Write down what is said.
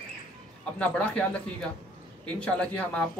अपना बड़ा ख्याल रखिएगा। इंशाअल्लाह जी हम आपको।